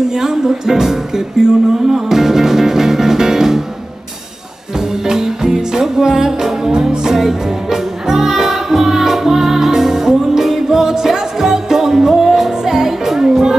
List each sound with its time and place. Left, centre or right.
0.1 s music: centre
4.7 s music: centre